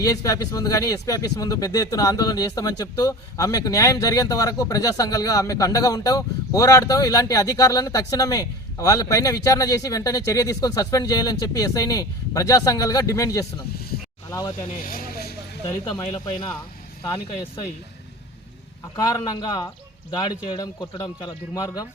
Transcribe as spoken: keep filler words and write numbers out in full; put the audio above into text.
DSP office ముందు కానీ SP office ముందు పెద్ద ఎత్తున ఆందోళన చేస్తామని చెప్తూ, ఆమెకు న్యాయం జరిగేంత వరకు ప్రజా సంఘాలుగా ఆమెకు అండగా ఉంటాం, పోరాడతాం. ఇలాంటి అధికారులను తక్షణమే వాళ్ళ పైన విచారణ చేసి వెంటనే చర్య తీసుకొని సస్పెండ్ చేయాలని చెప్పి ఎస్ఐని ప్రజా సంఘాలుగా డిమాండ్ చేస్తున్నాం. కళావతి అనే దళిత మహిళ పైన స్థానిక ఎస్ఐ అకారణంగా దాడి చేయడం, కొట్టడం చాలా దుర్మార్గం.